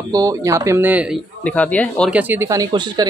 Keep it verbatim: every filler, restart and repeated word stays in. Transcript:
आपको यहाँ पे हमने दिखा दिया है। और क्या चीज़ दिखाने की कोशिश करें।